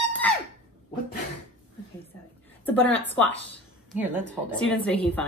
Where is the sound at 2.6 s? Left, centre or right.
Centre.